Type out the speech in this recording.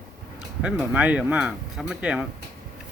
เพิ่นบอกไม่เดี๋ยวมาเขามาแจ้งว่า